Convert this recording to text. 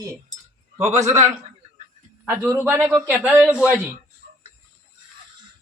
તો પછી તાણ. આ જોરુબાને કોઈ કહેતા હતા બુઆજી.